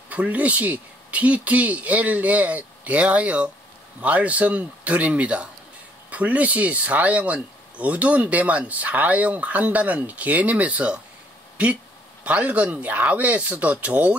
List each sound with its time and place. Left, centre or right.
0.1 s speech: right
12.3 s speech: right